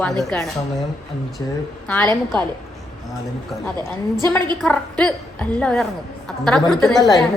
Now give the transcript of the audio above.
നിൽക്കാണ്. സമയം 5 4:45. 4:45. അതെ, 5 മണിക്ക് കറക്റ്റ് എല്ലാവരും ഇറങ്ങും. അത്ര കൃത്യനിഷ്ഠ.